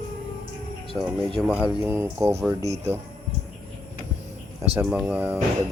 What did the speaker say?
So medyo mahal yung cover dito. Nasa mga